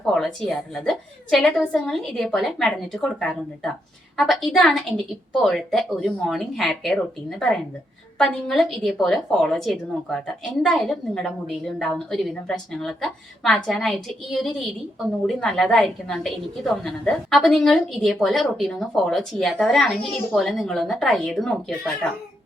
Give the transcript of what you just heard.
Follow ചെയ്യാറുള്ളത്. ചില ദിവസങ്ങളിൽ ഇതേപോലെ മെടഞ്ഞിട്ട് കൊടുക്കാറുണ്ട് കേട്ടോ. അപ്പൊ ഇതാണ് എന്റെ ഇപ്പോഴത്തെ ഒരു morning hair care routine എന്ന് പറയുന്നത്. അപ്പൊ നിങ്ങളും ഇതേപോലെ ഫോളോ ചെയ്ത് നോക്കുക കേട്ടോ. എന്തായാലും നിങ്ങളുടെ മുടിയിൽ ഉണ്ടാവുന്ന ഒരുവിധം പ്രശ്നങ്ങളൊക്കെ മാറ്റാനായിട്ട് ഈ ഒരു രീതി ഒന്നുകൂടി നല്ലതായിരിക്കും എന്നാണ് എനിക്ക് തോന്നുന്നത്. അപ്പൊ നിങ്ങളും ഇതേപോലെ റൊട്ടീൻ ഒന്നും ഫോളോ ചെയ്യാത്തവരാണെങ്കിൽ ഇതുപോലെ നിങ്ങളൊന്ന് ട്രൈ ചെയ്ത് നോക്കി നോക്കാം കേട്ടോ.